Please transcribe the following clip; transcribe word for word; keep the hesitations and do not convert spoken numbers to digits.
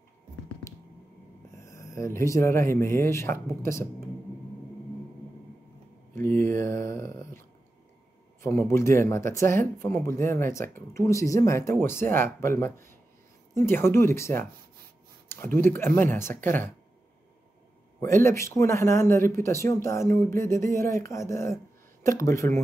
الهجرة راهي ماهيش حق مكتسب. اللي آه، فما بلدان ما تتسهل، فما بلدان راهي تسكر. وتونس يلزمها توا الساعة قبل ما انت حدودك ساعة حدودك أمنها سكرها، وإلا باش تكون إحنا عندنا réputation تاع انه البلاد هذيا راهي قاعدة تقبل في.